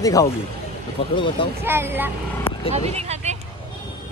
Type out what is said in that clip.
दिखाओगी तो पकड़ो, बताओ। इंशाअल्लाह। अभी दिखाते।